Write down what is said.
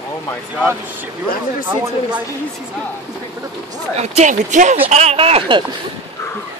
Oh my god. I've never seen 20. Oh, damn it, damn it! Ah, ah.